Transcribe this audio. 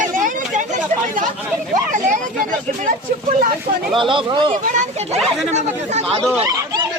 Lady journalist మీద చిప్పులు లాక్కొని ఇవ్వడానికి ఎట్లా? కాదు.